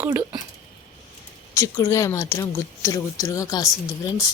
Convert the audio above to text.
చిక్కుడుకాయ మాత్రం గుత్తులు గుత్తులుగా కాస్తుంది ఫ్రెండ్స్.